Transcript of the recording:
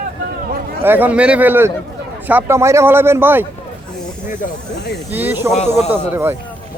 এখন মেরে ফেলবে সাপটা, মাইরে ফেলাবেন ভাই। কি শব্দ করতেছে রে ভাই।